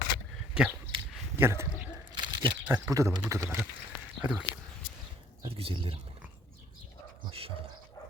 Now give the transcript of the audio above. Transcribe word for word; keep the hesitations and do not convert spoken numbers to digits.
Gel. Gel hadi. Gel. Heh, burada da var, burada da var. Hadi bakayım. Hadi güzellerim benim. Maşallah.